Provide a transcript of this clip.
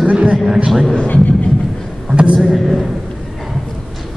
A good thing, actually. I'm just saying.